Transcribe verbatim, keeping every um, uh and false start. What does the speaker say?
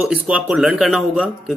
तो इसको आपको लर्न करना होगा।